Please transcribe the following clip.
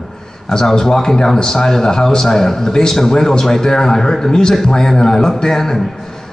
As I was walking down the side of the house, the basement window's right there, and I heard the music playing, and I looked in, and